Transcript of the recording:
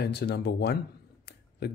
Into number one, the